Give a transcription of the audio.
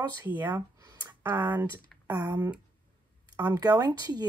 Here, and I'm going to